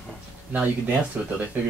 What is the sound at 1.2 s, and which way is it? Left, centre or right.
Speech, right.